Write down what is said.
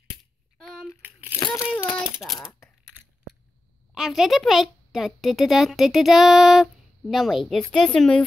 We'll be right back. After the break, da da da da da da da. No wait, this doesn't move.